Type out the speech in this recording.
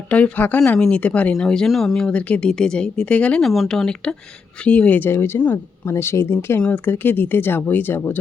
ওই ফাঁকা না আমি নিতে পারি না, ওই জন্য আমি ওদেরকে দিতে যাই। দিতে গেলে না মনটা অনেকটা ফ্রি হয়ে যায়, ওই জন্য মানে সেই দিনকে আমি ওদেরকে দিতে যাবোই যাবো।